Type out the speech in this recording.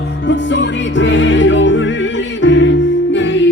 북소리 되어 울리네. 내.